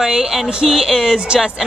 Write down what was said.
And he is just an